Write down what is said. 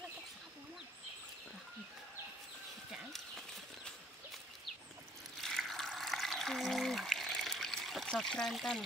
ទឹកសច្រើនតា។